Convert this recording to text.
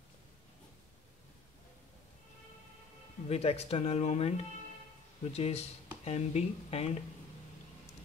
With external moment, which is MB and